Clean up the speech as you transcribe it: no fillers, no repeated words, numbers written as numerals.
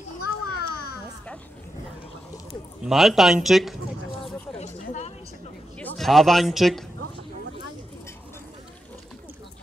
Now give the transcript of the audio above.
Maltańczyk. Hawańczyk.